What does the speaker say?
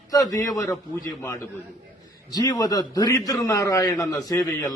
ದೇವರ ಪೂಜೆ ಮಾಡುವುದು ಜೀವದ ದರಿದ್ರ ನಾರಾಯಣನ ಸೇವೆಯಲ್ಲ.